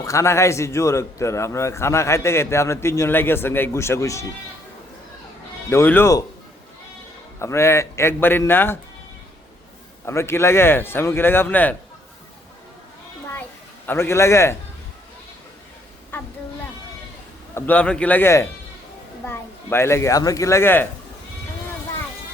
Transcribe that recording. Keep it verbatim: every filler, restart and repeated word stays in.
খানা খাইছি জোর একটার। আপনার খানা খাইতে খাইতে আপনার তিনজন লাগিয়েছেন গায়ে গুসা গুসি হইলো। আপনার একবারই না? আপনার কি লাগে স্বামী, কি লাগে আপনার? ভাই। আপনার কি লাগে? আব্দুল্লাহ। আব্দুল, আপনার কি লাগে? ভাই। ভাই লাগে। আপনার কি লাগে? আমার ভাই।